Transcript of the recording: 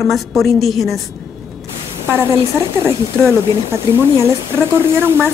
Armas por indígenas. Para realizar este registro de los bienes patrimoniales recorrieron más